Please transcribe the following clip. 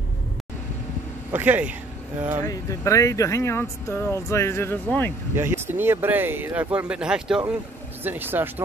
Okay. Okay, de Brigj doa hinja ons, doa aul see see daut seenen. Jo, hia es de niee Brigj. Ekj woa een bät hecht ducken. Daut sent nich soo